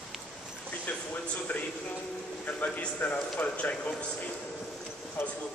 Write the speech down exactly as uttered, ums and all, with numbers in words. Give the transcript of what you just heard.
Bitte vorzutreten, Herrn Magister Rafał Czajkowski aus.